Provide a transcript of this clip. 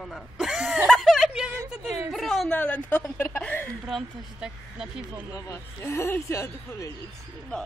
Nie wiem, co to jest brona, ale dobra. Bron to się tak na piwo mówi. No właśnie, chciałam to powiedzieć. No.